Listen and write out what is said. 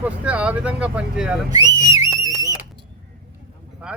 వస్తే ఆ విధంగా పనిచేయాలని కోరుకుంటున్నాను.